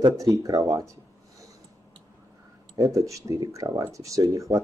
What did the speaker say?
Это три кровати. Это четыре кровати. Все, не хватает.